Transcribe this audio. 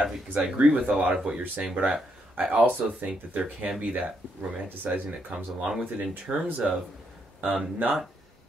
Because I agree with a lot of what you're saying, but I also think that there can be that romanticizing that comes along with it in terms of not.